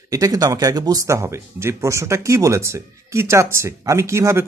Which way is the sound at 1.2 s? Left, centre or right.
Right.